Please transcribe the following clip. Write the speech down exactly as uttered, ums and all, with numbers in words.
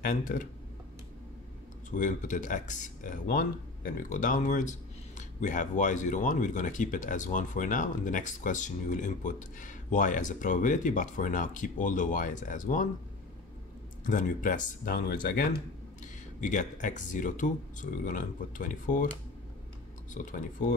Enter. So we inputted x one, then we go downwards. We have y zero one, we're gonna keep it as one for now. In the next question, we will input y as a probability, but for now, keep all the y's as one. Then we press downwards again. We get x zero two, so we're gonna input twenty-four. So twenty-four.